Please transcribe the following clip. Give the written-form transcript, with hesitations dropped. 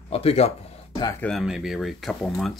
I'll pick up a pack of them maybe every couple months.